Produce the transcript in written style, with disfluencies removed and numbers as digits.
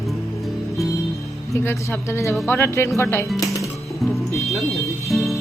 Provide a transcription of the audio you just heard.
ঠিক আছে, সাবধানে যাবো। কটা ট্রেন কটায়? দেখলাম না, দেখছি।